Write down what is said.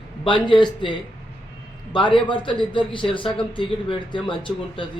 బంద్ చేస్తే భార్యాభర్తలు ఇద్దరికి చెరసగం టికెట్ పెడితే మంచిగా ఉంటుంది.